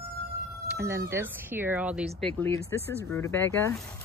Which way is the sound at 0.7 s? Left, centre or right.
Centre.